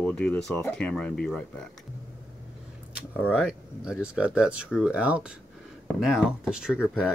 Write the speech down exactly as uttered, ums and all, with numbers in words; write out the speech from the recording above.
We'll do this off camera and be right back. All right, I just got that screw out. Now this trigger pack.